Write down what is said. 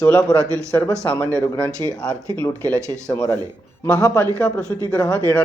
सोलापुरातील सर्वसामान्य रुग्णांची आर्थिक लूट केल्याचे समोर आले. महापालिका प्रसूतीगृहात येणाऱ्या.